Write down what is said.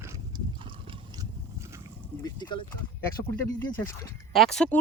বৃষ্টিকালে 120টা বীজ দিয়েছে। 120।